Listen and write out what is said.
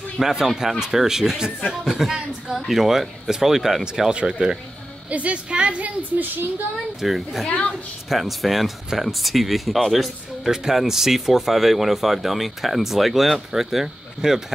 Matt found Patton's parachute. Patton's gun. You know what? It's probably Patton's couch right there. Is this Patton's machine gun? Dude. The couch? It's Patton's fan. Patton's TV. Oh, there's Patton's C458105 dummy. Patton's leg lamp right there. Yeah,